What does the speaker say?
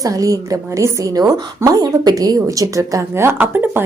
சாலிங்கிற மாதிரி சீனு மாயாவை பற்றியே யோசிச்சுட்டு இருக்காங்க. அப்படின்னு.